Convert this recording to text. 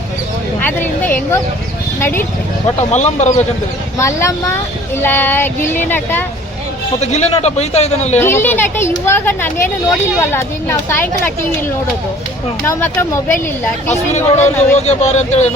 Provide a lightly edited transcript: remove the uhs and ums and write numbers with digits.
ಆದ್ರಿಂದ ಹೆಂಗೋ ನಡೀತೆ. ಒಟ್ಟ ಮಲ್ಲಮ್ಮ ಬರ್ಬೇಕಂತ. ಮಲ್ಲಮ್ಮ ಇಲ್ಲ ಗಿಲ್ಲಿ ನಟ. ಮತ್ತೆ ಗಿಲ್ಲಿ ನಟ ಬೈತಾ ಇದ್ದಾನಲ್ಲ. ಗಿಲ್ಲಿ ನಟ ಇವಾಗ ನಾನೇನು ನೋಡಿಲ್ವಲ್ಲ, ಅದನ್ನ ನಾವು ಸಾಯಂಕಾಲ ಟಿವಿಲಿ ನೋಡೋದು. ನಾವು ಮಾತ್ರ ಮೊಬೈಲ್ ಇಲ್ಲ. ಅಶ್ವಿನಿ ಗೌಡ ಅವ್ರಿಗೆ ಹೋಗೇ ಬಾರಿ ಅಂತೇಳಿ.